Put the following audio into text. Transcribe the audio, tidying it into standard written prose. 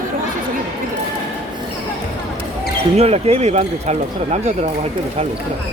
확실히 저게 먹히더라. 금요일날 게임에 봤는데 잘 넣더라. 남자들하고 할 때도 잘 넣더라.